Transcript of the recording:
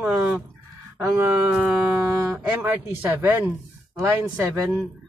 Ang MRT 7, Line 7.